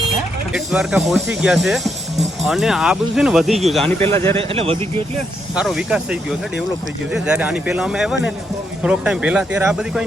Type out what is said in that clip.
બેટ દ્વારકા પહોંચી ગયા છે અને આ બધું છે ને વધી ગયું છે. આની પહેલાં જ્યારે, એટલે વધી ગયું એટલે સારો વિકાસ થઈ ગયો છે, ડેવલપ થઈ ગયો છે. જ્યારે આની પહેલાં અમે આવ્યા ને થોડોક ટાઈમ પહેલાં, ત્યારે આ બધી કંઈ.